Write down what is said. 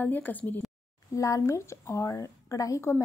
डाल दिया कश्मीरी लाल मिर्च और कढ़ाई को।